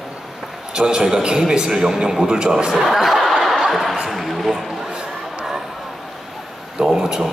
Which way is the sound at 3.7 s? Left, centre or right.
Centre.